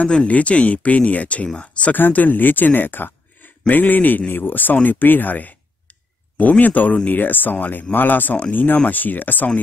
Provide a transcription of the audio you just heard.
န်းသွင်းလေ့ကျင့်ရေးပေးနေတဲ့အချိန်မှာ စခန်းသွင်းလေ့ကျင့်တဲ့အခါ မိန်းကလေးတွေနေဖို့အဆောင်တွေပေးထားတယ်။မိုးမြင့်တော်တို့နေတဲ့အဆောင်ကလည်း မာလာဆောင်အနီးနားမှာရှိတဲ့အဆောင်တွေ။